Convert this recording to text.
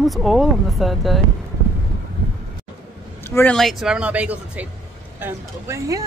Almost all on the third day. Running late, so having our bagels at tea. But we're here.